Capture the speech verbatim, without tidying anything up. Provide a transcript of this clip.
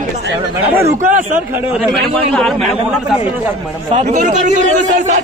अरे रुको ना सर, खड़े हो। मैडम मैडम साथ रुको रुको रुको रुको सर।